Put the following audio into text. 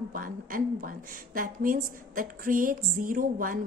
1 and 1. That means that creates 0 1